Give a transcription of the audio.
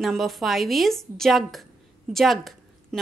Number 5 is jug. Jug.